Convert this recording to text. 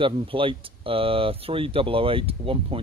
7 plate, 3008, 1.